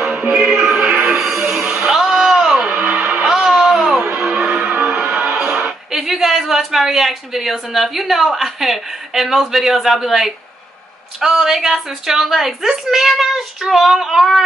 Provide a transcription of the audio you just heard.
Oh! Oh! If you guys watch my reaction videos enough, you know in most videos I'll be like, oh, they got some strong legs. This man has strong arms.